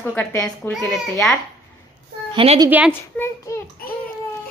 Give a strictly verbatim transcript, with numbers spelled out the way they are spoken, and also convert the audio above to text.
को करते हैं स्कूल के लिए तैयार, है ना दिव्यांश?